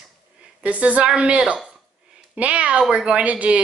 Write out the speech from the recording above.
This is our middle. Now we're going to do